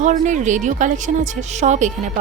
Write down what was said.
ধরনের radio collection আছে সব এখানে।